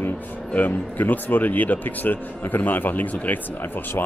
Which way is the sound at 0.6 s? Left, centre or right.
Left.